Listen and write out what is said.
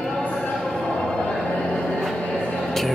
Qué